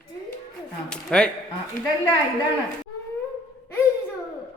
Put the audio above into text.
ഏയ്. ഇതല്ല, ഇതാണ്.